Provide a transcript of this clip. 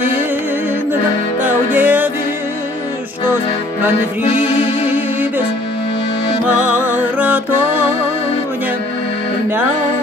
Tau dieviškos kantrybės maratone.